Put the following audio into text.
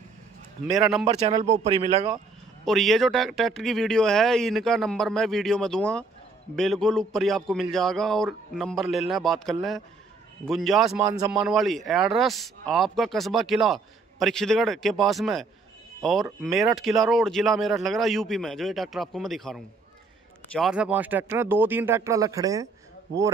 मेरा number channel पर ऊपर ही मिलेगा। और ये जो ट्रैक्टर की वीडियो है, इनका नंबर मैं वीडियो में दूंगा, बिल्कुल ऊपर ही आपको मिल जाएगा। और नंबर ले लेना, बात कर लें। गुंजाइश मान सम्मान वाली। एड्रेस आपका कस्बा किला परीक्षितगढ़ के पास में और मेरठ किला रोड, जिला मेरठ लग रहा है, यूपी में। जो ये ट्रैक्टर आपको मैं दिखा रहा हूँ, 4 से 5 ट्रैक्टर हैं, 2-3 ट्रैक्टर अलग खड़े हैं वो।